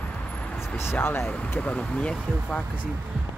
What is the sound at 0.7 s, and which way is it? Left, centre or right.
Speech, left.